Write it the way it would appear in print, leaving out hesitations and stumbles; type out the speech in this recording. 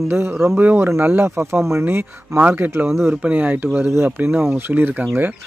ரொம்பவே ஒரு நல்லா பர்ஃபார்ம் பண்ணி மார்க்கெட்டில் வந்து விற்பனை ஆகிட்டு வருது அப்படின்னு அவங்க சொல்லியிருக்காங்க.